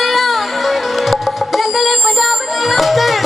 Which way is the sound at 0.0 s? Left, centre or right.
Centre.